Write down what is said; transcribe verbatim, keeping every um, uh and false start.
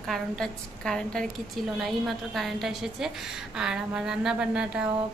কারেন্টটা কারেন্ট আর কি ছিল না, এইমাত্র কারেন্টটা এসেছে। আর আমার রান্না বান্নাটাও।